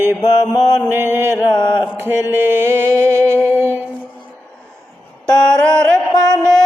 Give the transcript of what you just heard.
বা মনে রাখলে তারার পানে।